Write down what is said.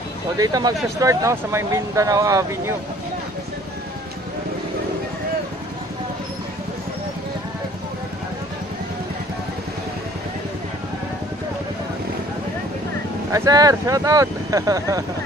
So dito magsa-start, no, sa may Mindanao Avenue. Hi sir, shout out.